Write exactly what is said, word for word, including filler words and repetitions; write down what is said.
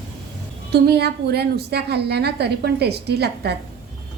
तुम्ही ह्या पुऱ्या नुसत्या खाल्ल्या ना तरी पण टेस्टी लागतात.